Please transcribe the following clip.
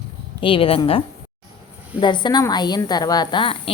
ఈ విధంగా దర్శనం అయిన తర్వాత.